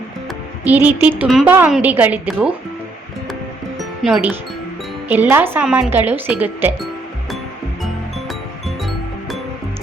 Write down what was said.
ಈ ರೀತಿ ತುಂಬ ಅಂಗಡಿಗಳಿದ್ವು ನೋಡಿ, ಎಲ್ಲ ಸಾಮಾನುಗಳು ಸಿಗುತ್ತೆ.